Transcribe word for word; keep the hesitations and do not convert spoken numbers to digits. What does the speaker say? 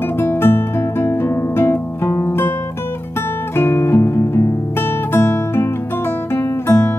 (no speech)